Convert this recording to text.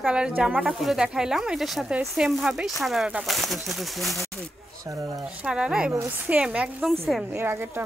কালারের জামাটা খুলে দেখাইলাম, এটার সাথে সেম ভাবেই সারারাটা পাচ্ছেন। এটার সাথে সেম ভাবে সারারা এবং সেম, একদম সেম এর আগেরটার।